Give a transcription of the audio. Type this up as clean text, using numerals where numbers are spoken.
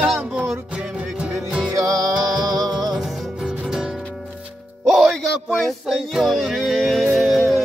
Amor que me querías. Oiga pues, señores.